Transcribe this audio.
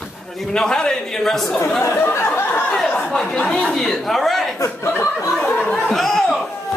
I don't even know how to Indian wrestle. Yes, like an Indian. All right. Oh!